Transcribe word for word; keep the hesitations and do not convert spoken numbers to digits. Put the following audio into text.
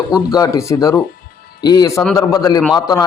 ಉದ್ಘಾಟಿಸಿದರು. ಈ ಸಂದರ್ಭದಲ್ಲಿ ಮಾತನಾಡಿದ.